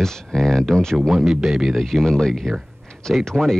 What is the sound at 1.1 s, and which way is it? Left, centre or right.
Speech, centre.